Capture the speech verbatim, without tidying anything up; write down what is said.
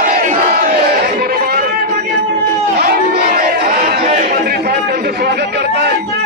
बरोबर मुख्यमंत्री साहेब त्यांचं स्वागत करतात.